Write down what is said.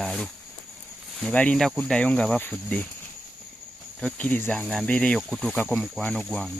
Ne balinda kuddayo nga bafudde. Tokkirizanga mbeera eyo kukutuukako, mukwano gwange.